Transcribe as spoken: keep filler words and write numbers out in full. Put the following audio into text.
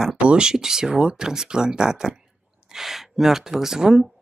Площадь всего трансплантата. Мертвых зон.